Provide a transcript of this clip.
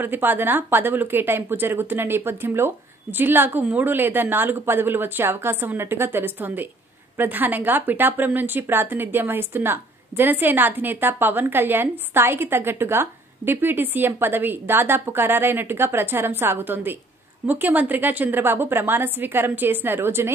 ప్రతిపాదన పదవులు కేటాయింపు జరుగుతున్న నేపథ్యంలో జిల్లాకు 3 లేదా 4 పదవులు వచ్చే అవకాశం ఉన్నట్టుగా తెలుస్తోంది. ప్రధానంగా పిఠాపురం నుంచి ప్రాతినిధ్యం వహిస్తున్న జనసేన అధినేత పవన్ కళ్యాణ్ స్థాయికి తగ్గట్టుగా డిప్యూటీ సీఎం పదవి దాదాపు ఖరారైనట్టుగా ప్రచారం సాగుతోంది. ముఖ్యమంత్రిగా చంద్రబాబు ప్రమాణ స్వీకారం చేసిన రోజునే.